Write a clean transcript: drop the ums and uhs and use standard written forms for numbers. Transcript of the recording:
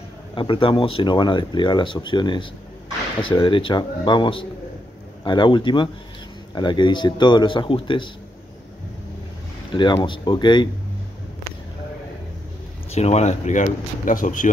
Apretamos, se nos van a desplegar las opciones hacia la derecha. Vamos a la última, a la que dice todos los ajustes. Le damos OK. Se nos van a desplegar las opciones.